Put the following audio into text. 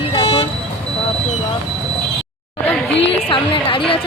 এখন বাপরে বাপ, ভিড়, সামনে গাড়ি আছে।